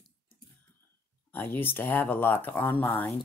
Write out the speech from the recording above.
I used to have a lock on mine.